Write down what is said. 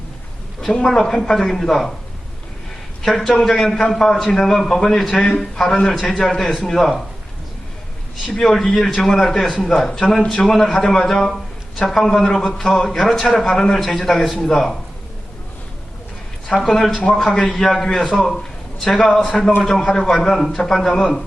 정말로 편파적입니다. 결정적인 편파 진행은 법원이 제 발언을 제지할 때였습니다. 12월 2일 증언할 때였습니다. 저는 증언을 하자마자 재판관으로부터 여러 차례 발언을 제지당했습니다. 사건을 정확하게 이해하기 위해서 제가 설명을 좀 하려고 하면 재판장은